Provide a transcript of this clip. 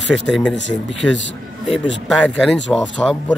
15 minutes in, because it was bad going into half time. What